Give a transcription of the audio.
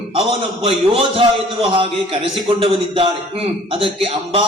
ಅವನೊಬ್ಬ ಯೋಧ ಎನ್ನುವ ಹಾಗೆ ಕರೆಸಿಕೊಂಡವನಿದ್ದಾನೆ. ಅದಕ್ಕೆ ಅಂಬಾ.